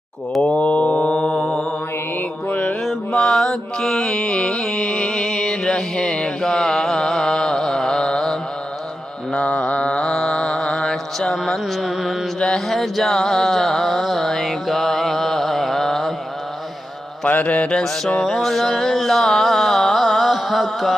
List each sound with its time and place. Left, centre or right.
0.4 s mantra: left
3.1 s mantra: centre
6.4 s a sound: centre
9.3 s mantra: left
11.8 s mantra: centre
12.4 s mantra: centre
17.3 s mantra: left
17.6 s mantra: centre
18.2 s music: centre